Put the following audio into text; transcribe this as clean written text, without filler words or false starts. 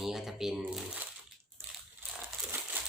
นี้ก็จะเป็น